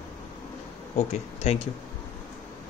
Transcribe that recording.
Okay, thank you.